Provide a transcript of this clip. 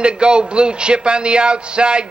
To go, Blue Chip on the outside.